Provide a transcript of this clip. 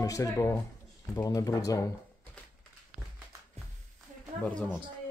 Myśleć, bo one brudzą bardzo mocno.